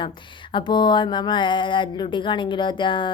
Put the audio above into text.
അപ്പോൾ നമ്മൾ അല്ലുട്ടിക്കാണെങ്കിലോ.